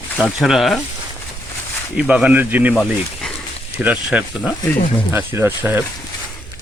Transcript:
তাছাড়া এই বাগানের যিনি মালিক সিরাজ সাহেব তো না? হ্যাঁ, সিরাজ সাহেব।